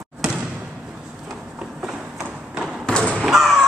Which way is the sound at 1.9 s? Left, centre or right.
Centre.